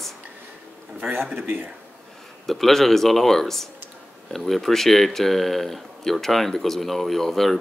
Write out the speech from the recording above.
I'm very happy to be here. The pleasure is all ours, and we appreciate your time because we know you are very